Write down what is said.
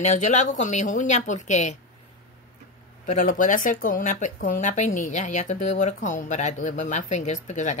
Nails. Yo lo hago con mis uñas porque, pero lo puede hacer con una peinilla. You have to do it with a comb, but I do it with my fingers because I